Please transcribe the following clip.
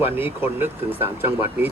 วันนี้คนนึกถึง 3 จังหวัดนี้